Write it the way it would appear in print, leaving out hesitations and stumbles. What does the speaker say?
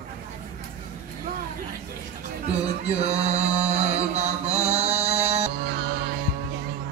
Tunjung.